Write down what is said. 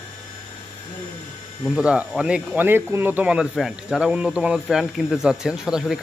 বন্ধুরা, অনেক অনেক উন্নত মানের প্যান্ট। যারা উন্নত মানের প্যান্ট কিনতে চাচ্ছেন সরাসরি।